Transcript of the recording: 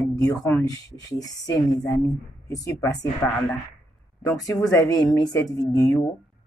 Dérange. Je sais, mes amis, je suis passée par là. Donc, si vous avez aimé cette vidéo,